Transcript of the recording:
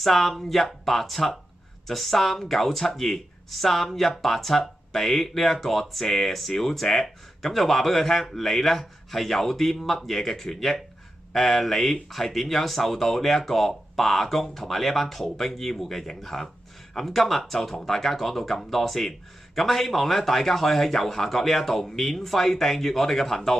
3187，就39723187，俾呢一個謝小姐，咁就話俾佢聽，你呢係有啲乜嘢嘅權益？你係點樣受到呢一個罷工同埋呢一班逃兵醫護嘅影響？咁今日就同大家講到咁多先。咁希望咧大家可以喺右下角呢一度免費訂閱我哋嘅頻道。